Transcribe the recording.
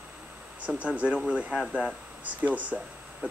Sometimes they don't really have that skill set. But